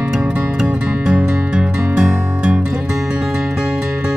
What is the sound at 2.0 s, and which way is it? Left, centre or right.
Music, centre.